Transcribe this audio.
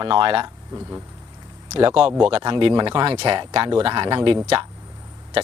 มันน้อยแล้ว แล้วก็บวกกับทางดินมันค่อนข้างแฉะการดูดอาหารทางดินจะ